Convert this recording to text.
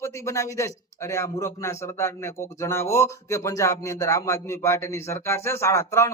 બનાવી દઈશ. અરે આ મૂર્ખના સરદારને કોક જણાવો કે પંજાબની અંદર આમ આદમી પાર્ટીની સરકાર છે, 3.5.